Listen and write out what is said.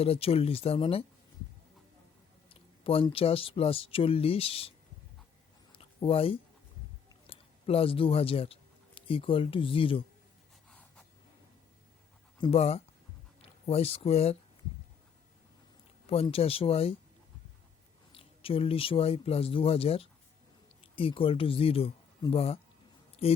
এটা 40, তার মানে 50 plus 40 Y plus 2000 equal to 0, বা Y square 50 Y 40 Y plus 2000 equal to 0, বা।